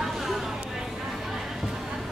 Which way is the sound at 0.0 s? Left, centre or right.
Centre.